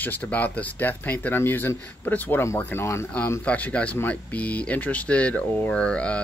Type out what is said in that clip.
Just about this death paint that I'm using, but it's what I'm working on. Thought you guys might be interested or